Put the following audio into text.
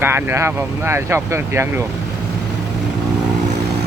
การอยู่นะครับผมน่าจะชอบเครื่องเสียงอยู่